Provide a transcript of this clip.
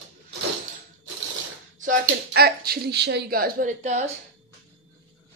So I can actually show you guys what it does.